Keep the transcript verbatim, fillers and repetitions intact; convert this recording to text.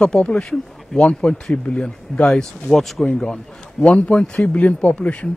Population? one point three billion. Guys, what's going on? one point three billion population.